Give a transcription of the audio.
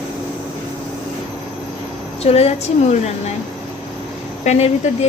চলে যাচ্ছি মূল রান্নায়। প্যানের ভিতর দিয়ে